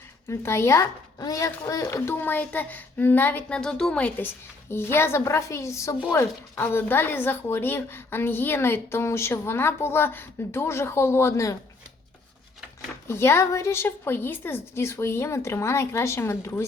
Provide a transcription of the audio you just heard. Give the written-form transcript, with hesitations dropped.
Та я, як ви думаєте, навіть не додумайтесь. Я забрав її з собою, але далі захворів ангіною, тому що вона була дуже холодною. Я вирішив поїсти зі своїми трьома найкращими друзями.